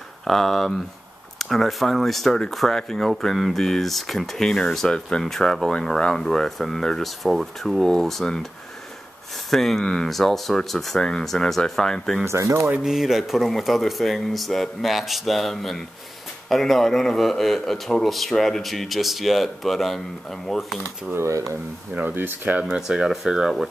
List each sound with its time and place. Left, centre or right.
0.2 s a man's voice: centre
9.5 s a man's voice: centre
12.3 s speech: right
12.8 s a man's voice: centre
21.3 s speech: right
22.0 s speech: right
22.8 s speech: centre